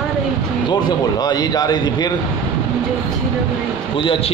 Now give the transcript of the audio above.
रही थी। जोर से बोल। हाँ, ये जा रही थी, फिर? मुझे अच्छी लग रही थी। तुझे अच्छी।